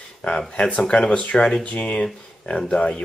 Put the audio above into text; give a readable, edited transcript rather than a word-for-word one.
Had some kind of a strategy, and you